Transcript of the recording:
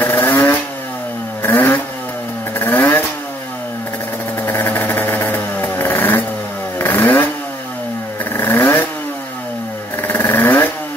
(no speech)